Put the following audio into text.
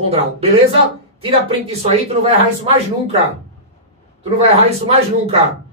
Pondral. Beleza? Tira print disso aí, tu não vai errar isso mais nunca. Tu não vai errar isso mais nunca.